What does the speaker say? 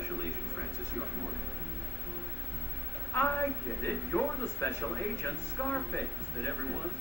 Special Agent Francis York Morgan. I get it. You're the special agent Scarface that everyone's